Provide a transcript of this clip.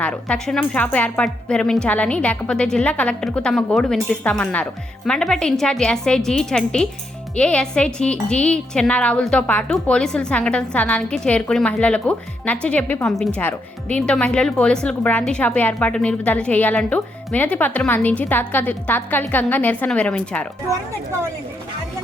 తక్షణం షాపు ఏర్పాటు విరమించాలని, లేకపోతే జిల్లా కలెక్టర్కు తమ గోడు వినిపిస్తామన్నారు. Mandapeta incharge SI G Chanti, ASI G చిన్నారావులతో పాటు పోలీసులు సంఘటన స్థలానికి చేరుకుని మహిళలకు నచ్చజెప్పి పంపించారు. దీంతో మహిళలు పోలీసులకు బ్రాందీ షాపు ఏర్పాటు నిలుపుదల చేయాలంటూ వినతి పత్రం అందించి తాత్కాలికంగా నిరసన విరమించారు. దూరం పెట్టుకోవాలండి.